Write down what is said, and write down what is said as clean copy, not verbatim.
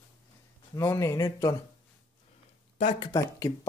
No niin, nyt on backpack.